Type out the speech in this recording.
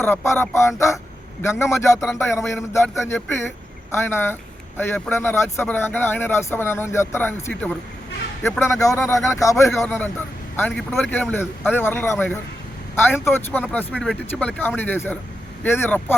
రప్ప రప్ప అంట గంగమ్మ జాతర అంట 88 దాటితే అని చెప్పి ఆయన ఎప్పుడైనా రాజ్యసభ రాగానే ఆయనే రాజ్యసభ అనౌన్స్ చేస్తారు, ఆయనకి సీట్ ఇవ్వరు. ఎప్పుడైనా గవర్నర్ రాగానే కాబోయే గవర్నర్ అంటారు, ఆయనకి ఇప్పటివరకు ఏం లేదు. అదే వర్ల రామయ్య గారు ఆయనతో వచ్చి మన ప్రెస్ మీట్ పెట్టించి మళ్ళీ కామెడీ చేశారు. ఏది రప్ప.